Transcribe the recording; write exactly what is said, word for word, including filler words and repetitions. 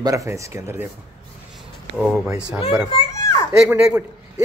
बर्फ़ है इसके अंदर देखो। ओह भाई साहब बर्फ़। एक मिनट एक मिनट।